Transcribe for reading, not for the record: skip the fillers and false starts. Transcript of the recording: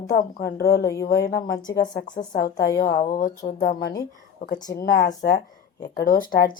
చూద్దాం కొన్ని రోజులు ఇవైనా మంచిగా సక్సెస్ అవుతాయో అవవో చూద్దామని ఒక చిన్న ఆశ. ఎక్కడో స్టార్ట్.